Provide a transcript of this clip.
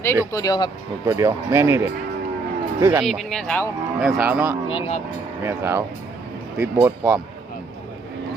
ได้ลูกตัวเดียวครับ ลูกตัวเดียว แม่นี่เด็คือกันบ่ นี่เป็นแม่สาว แม่สาวเนาะ แม่นครับ แม่สาว ติดโบสถ์พร้อม